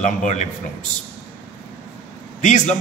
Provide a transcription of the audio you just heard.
Lumbar lymph nodes. These lumbar